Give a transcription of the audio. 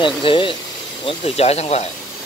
Cũng thế, vẫn từ trái sang phải.